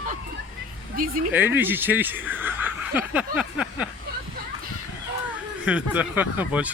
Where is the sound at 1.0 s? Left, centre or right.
Right.